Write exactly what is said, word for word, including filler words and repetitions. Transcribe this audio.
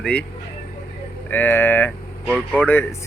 മതി. Kozhikode.